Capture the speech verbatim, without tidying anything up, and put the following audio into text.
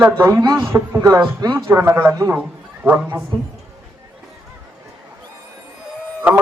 ದೈವಿ ಶಕ್ತಿಗಳ ಶ್ರೀಚರಣಗಳಲ್ಲಿಯೂ ವಂದಿಸಿ. ನಮ್ಮ.